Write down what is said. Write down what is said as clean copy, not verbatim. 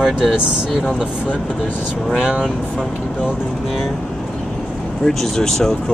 Hard to see it on the flip, but there's this round, funky building there. Bridges are so cool.